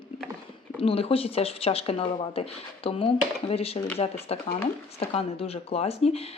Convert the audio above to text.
Ну, не хочеться ж в чашки наливати, тому вирішили взяти стакани. Стакани дуже класні.